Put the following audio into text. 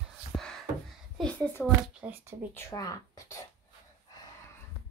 This is the worst place to be trapped.